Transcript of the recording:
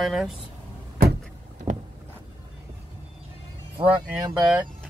Liners, front and back.